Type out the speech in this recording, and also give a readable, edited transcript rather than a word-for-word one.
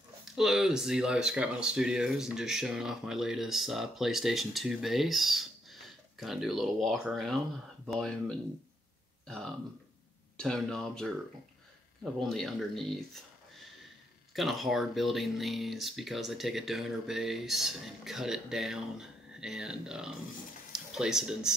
Hello, this is Eli with Scrapmetal Studios, and just showing off my latest PlayStation 2 bass. Kind of do a little walk around. Volume and tone knobs are kind of only underneath. It's kind of hard building these because I take a donor base and cut it down and place it in.